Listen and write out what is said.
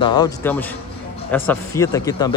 Da Audi, temos essa fita aqui também.